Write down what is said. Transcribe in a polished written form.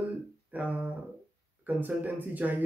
Consultancy चाहिए।